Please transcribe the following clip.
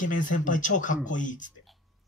ケメン先輩超かっこいいっつって。